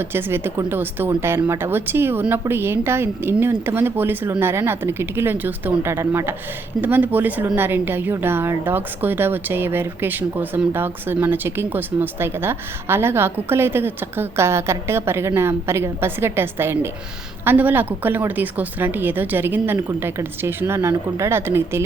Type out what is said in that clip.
వచ్చేసి వెతుక్కుంటూ వస్తూ ఉంటాయన్నమాట. వచ్చి ఉన్నప్పుడు ఏంటా ఇంతమంది పోలీసులు ఉన్నారని అతను కిటికీలోంచి చూస్తూ ఉంటాడనమాట. ఇంతమంది పోలీసులు ఉన్నారేంటి, అయ్యో డాగ్స్ కూడా వచ్చాయి వెరిఫికేషన్ కోసం, డాగ్స్ మన చెకింగ్ కోసం వస్తాయి కదా, అలాగా ఆ కుక్కలు అయితే చక్కగా కరెక్ట్గా పసిగట్టేస్తాయండి. అందువల్ల ఆ కుక్కల్ని కూడా తీసుకొస్తున్నారంటే ఏదో జరిగిందనుకుంటా ఇక్కడ స్టేషన్లో అని అనుకుంటాడు. అతనికి.